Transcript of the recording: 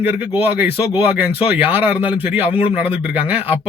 இங்க இருக்க கோவா கைஸோ கோவா கேங்ஸோ யாரா இருந்தாலும் சரி அவங்களும் நடந்துட்டு இருக்காங்க. அப்ப